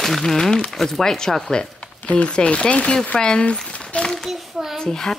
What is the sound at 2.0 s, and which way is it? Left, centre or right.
Speech, left.